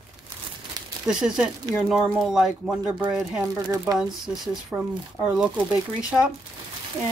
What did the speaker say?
This isn't your normal like Wonder Bread hamburger buns. This is from our local bakery shop.